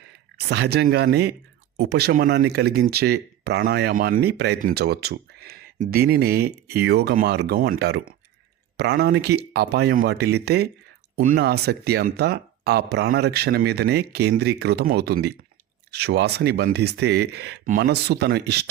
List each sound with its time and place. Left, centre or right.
0.3 s speech: right